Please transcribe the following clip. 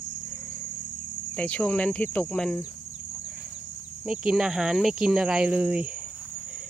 แต่ช่วงนั้นที่ตกมัน ไม่กินอาหารไม่กินอะไรเลย